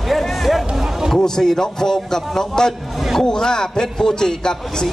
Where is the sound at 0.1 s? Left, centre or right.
Centre.